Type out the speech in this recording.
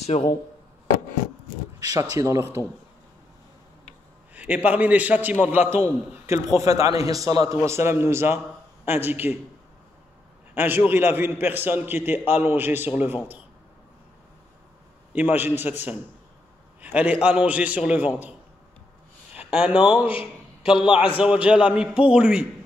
Seront châtiés dans leur tombe. Et parmi les châtiments de la tombe que le prophète alayhi salatu wassalam nous a indiqué, un jour il a vu une personne qui était allongée sur le ventre. Imagine cette scène. Elle est allongée sur le ventre. Un ange qu'Allah Azzawajal a mis pour lui.